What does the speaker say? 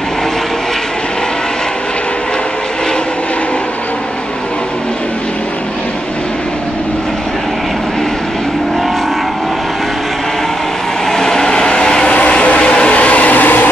(no speech)